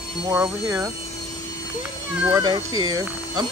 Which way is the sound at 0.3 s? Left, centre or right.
Centre.